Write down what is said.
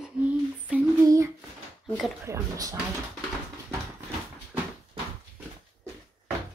Funny. I'm gonna put it on the side.